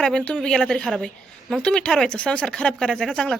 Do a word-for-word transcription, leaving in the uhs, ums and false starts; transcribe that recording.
खराब आहे आणि तुम्ही बी गेला तरी खराब आहे. मग तुम्ही ठरवायचं, संसार खराब करायचा का चांगला.